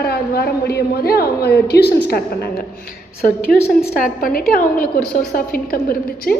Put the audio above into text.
6வது வாரம் முடியும் போது அவங்க டியூஷன் ஸ்டார்ட் பண்ணாங்க. So tuition start பண்ணிவிட்டு அவங்களுக்கு ஒரு source of income இருந்துச்சு.